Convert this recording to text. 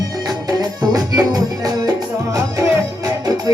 உன்னை தூக்கி உள்ள வச்சோம். அப்ப.